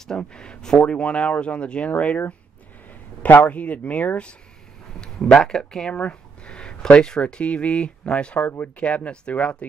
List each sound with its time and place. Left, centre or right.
0.2 s speech: centre
5.0 s speech: centre